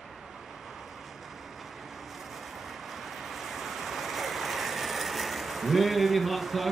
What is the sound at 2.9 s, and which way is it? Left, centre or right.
Vehicle, centre.